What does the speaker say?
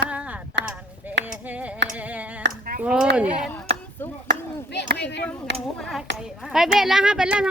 ต่างแดน โอ้ย สุขยิ่งมีความเหงามาไกลมา ไปเบ็ดแล้วฮะ ไปล่ำทา